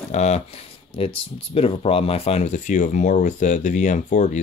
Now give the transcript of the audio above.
It's a bit of a problem I find with a few of them, more with the VM40s.